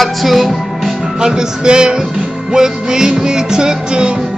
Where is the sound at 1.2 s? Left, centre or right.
Centre.